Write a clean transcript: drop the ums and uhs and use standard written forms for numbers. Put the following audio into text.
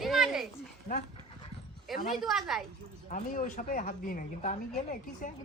না। এমনি দোয়া যায়। আমি ওই সবে হাত দিই নাই, কিন্তু আমি গেলে কিসে।